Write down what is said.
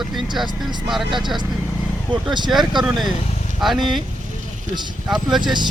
छत्रपतींचे असतील, स्मारकाचे असतील, फोटो शेअर करू नये आणि आपलं जे.